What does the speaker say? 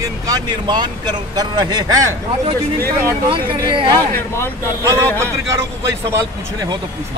का निर्माण कर रहे हैं। ऑटो यूनियन का निर्माण कर रहे हैं। अब आप पत्रकारों को कोई सवाल पूछने हो तो पूछिए।